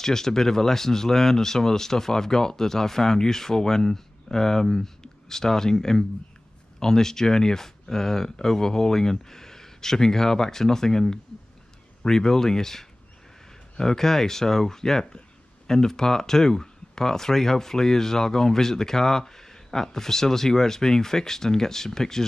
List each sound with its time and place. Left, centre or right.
0.0 s speech: centre